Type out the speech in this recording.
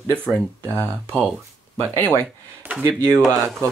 Different pole. But anyway, give you a close.